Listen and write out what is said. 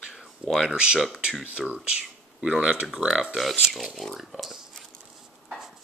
Y-intercept 2/3. We don't have to graph that, so don't worry about it.